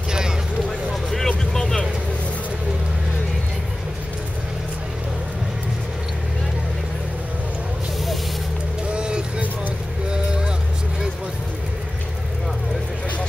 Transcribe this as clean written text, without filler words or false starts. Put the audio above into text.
Vuur op uw commando. Gereedmaak, ja, gereedmaak.